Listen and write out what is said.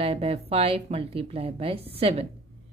By 5 multiply by 7.